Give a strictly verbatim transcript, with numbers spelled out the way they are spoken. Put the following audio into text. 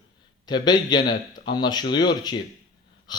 Tebeyyenet, anlaşılıyor ki.